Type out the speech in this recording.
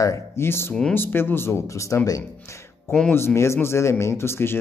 Isso uns pelos outros também, com os mesmos elementos que